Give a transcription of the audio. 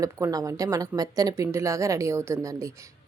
కలుపుకున్నామంటే మనకు మెత్తని పిండిలాగా రెడీ అవుతుందండి.